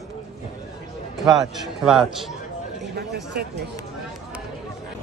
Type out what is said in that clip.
Quatsch, Quatsch. Ich mag das Z nicht.